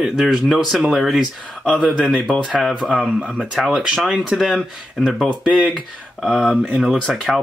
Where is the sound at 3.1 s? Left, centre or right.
Centre.